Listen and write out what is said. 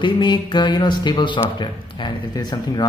They make stable software, and if there's something wrong